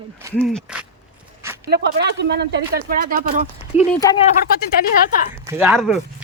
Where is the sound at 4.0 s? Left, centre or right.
Centre.